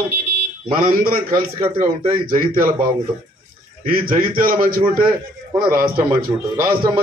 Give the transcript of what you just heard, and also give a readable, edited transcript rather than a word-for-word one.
మనందరం కలిసికట్టుగా ఉంటే ఈ జగిత్యాల బాగుంటుంది. ఈ జగిత్యాల మంచిగా ఉంటే మన రాష్ట్రం మంచిగా ఉంటుంది. రాష్ట్రం.